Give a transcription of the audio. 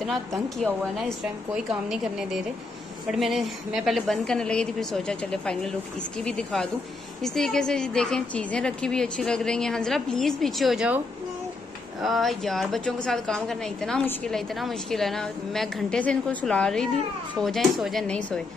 इतना तंग किया हुआ है ना इस टाइम, कोई काम नहीं करने दे रहे। बट मैं पहले बंद करने लगी थी, फिर सोचा चले फाइनल लुक इसकी भी दिखा दूं। इस तरीके से देखें चीज़ें रखी भी अच्छी लग रही हैं। हंजला प्लीज़ पीछे हो जाओ। यार बच्चों के साथ काम करना इतना मुश्किल है, इतना मुश्किल है ना। मैं घंटे से इनको सुला रही थी, सो जाएं सो जाएं, नहीं सोए।